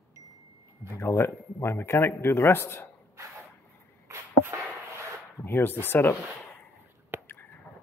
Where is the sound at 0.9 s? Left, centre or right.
Left.